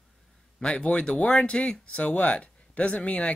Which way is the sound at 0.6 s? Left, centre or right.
Left.